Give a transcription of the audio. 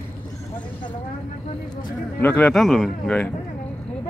Udah kelihatan belum? Enggak ya?